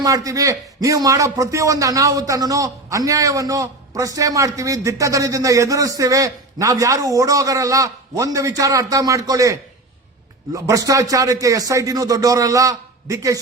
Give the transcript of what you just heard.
ಮಾಡ್ತೀವಿ. ನೀವು ಮಾಡೋ ಪ್ರತಿಯೊಂದು ಅನಾಹುತನನ್ನು, ಅನ್ಯಾಯವನ್ನು ಪ್ರಶ್ನೆ ಮಾಡ್ತೀವಿ, ದಿಟ್ಟತನದಿಂದ ಎದುರಿಸ್ತೀವಿ. ನಾವ್ ಯಾರು ಓಡೋಗರಲ್ಲ. ಒಂದು ವಿಚಾರ ಅರ್ಥ ಮಾಡ್ಕೊಳ್ಳಿ, ಭ್ರಷ್ಟಾಚಾರಕ್ಕೆ ಎಸ್ಐಟಿನೂ ದೊಡ್ಡವರಲ್ಲ, ಡಿಕೆ.